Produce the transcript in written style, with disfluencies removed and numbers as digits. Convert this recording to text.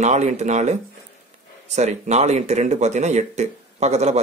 4 into 4, sorry 4 into 2 பார்த்தீங்கன்னா 8. பக்கத்தில்.